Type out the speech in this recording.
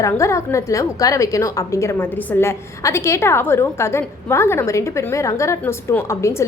ரங்கராட்டினத்துல உட்கார வைக்கணும் அப்படிங்கிற மாதிரி சொல்ல, அதை கேட்ட அவரும் ககன் வாங்க நம்ம ரெண்டு பேருமே ரங்கராட்டினம் சுட்டுவோம் அப்படின்னு சொல்லி.